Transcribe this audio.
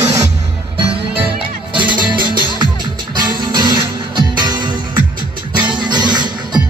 (no speech)